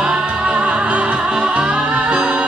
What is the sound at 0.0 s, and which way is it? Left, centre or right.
Music, right.